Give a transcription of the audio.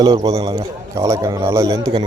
வேலூர் போதுங்களாங்க. காளைக்கண்ணு நல்லா லென்த்து கன்று.